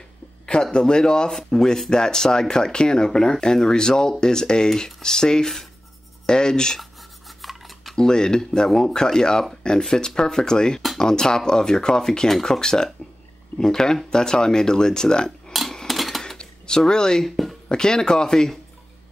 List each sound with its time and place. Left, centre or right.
0.5 s speech: centre
6.8 s filing: centre
7.9 s speech: centre
15.5 s a sound: centre
16.3 s a sound: centre
17.6 s speech: centre